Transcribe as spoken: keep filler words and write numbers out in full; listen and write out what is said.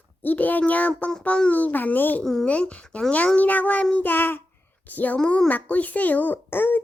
일 학년 뻥뻥이 반에 있는 양양이라고 합니다. 귀여움은 맡고 있어요. 어,